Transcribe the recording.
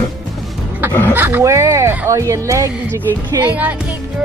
Where on your leg did you get kicked? I got kicked.